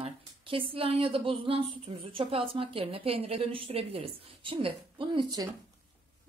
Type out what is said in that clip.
Kesilen ya da bozulan sütümüzü çöpe atmak yerine peynire dönüştürebiliriz. Şimdi bunun için